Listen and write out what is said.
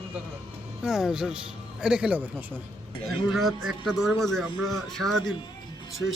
হ্যাঁ, এটা খেলে হবে, সমস্যা নেই। এখন রাত 1টা 10 বাজে। আমরা সারাদিন সেই।